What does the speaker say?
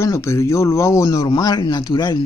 Bueno, pero yo lo hago normal, natural.